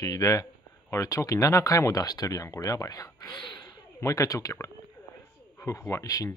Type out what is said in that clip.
で、俺チョキ7回も出してるやん、これやばいな。もう一回チョキや、これ。夫婦は以心。